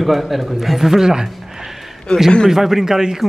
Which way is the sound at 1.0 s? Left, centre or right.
Centre.